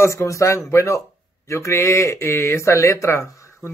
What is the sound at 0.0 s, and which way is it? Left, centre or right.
Speech, left.